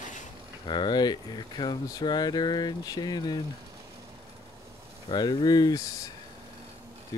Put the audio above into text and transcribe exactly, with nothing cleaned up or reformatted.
All right, here comes Ryder and Shannon. Ryder Roos.